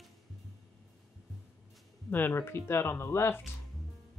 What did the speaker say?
Then repeat that on the left.